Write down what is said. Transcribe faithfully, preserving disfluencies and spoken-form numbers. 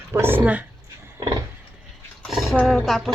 Tapos na. So, tapos.